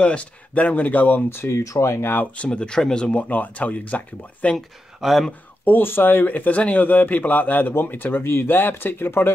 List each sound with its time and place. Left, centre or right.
0.0 s speech: centre
1.4 s speech: left
2.0 s speech: left
2.3 s speech: centre
3.3 s speech: left
4.6 s speech: centre
5.7 s speech: left